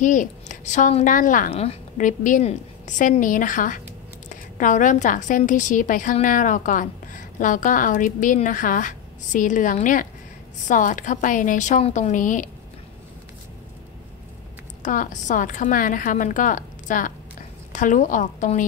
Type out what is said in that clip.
ที่ช่องด้านหลังริบบิ้นเส้นนี้นะคะ เราเริ่มจากเส้นที่ชี้ไปข้างหน้าเราก่อน เราก็เอาริบบิ้นนะคะ สีเหลืองเนี่ยสอดเข้าไปในช่องตรงนี้ ก็สอดเข้ามานะคะ มันก็จะทะลุออกตรงนี้